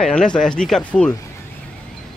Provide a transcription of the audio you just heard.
Unless the SD card full.